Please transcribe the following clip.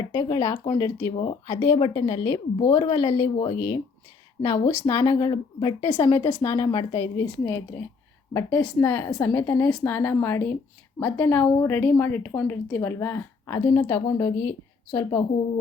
ಬಟ್ಟೆಗಳು ಹಾಕ್ಕೊಂಡಿರ್ತೀವೋ ಅದೇ ಬಟ್ಟೆಯಲ್ಲಿ ಬೋರ್ವೆಲಲ್ಲಿ ಹೋಗಿ ನಾವು ಸ್ನಾನಗಳು ಬಟ್ಟೆ ಸಮೇತ ಸ್ನಾನ ಮಾಡ್ತಾಯಿದ್ವಿ ಸ್ನೇಹಿತರೆ. ಬಟ್ಟೆ ಸಮೇತನೇ ಸ್ನಾನ ಮಾಡಿ ಮತ್ತು ನಾವು ರೆಡಿ ಮಾಡಿ ಇಟ್ಕೊಂಡಿರ್ತೀವಲ್ವ, ಅದನ್ನು ತಗೊಂಡೋಗಿ ಸ್ವಲ್ಪ ಹೂವು.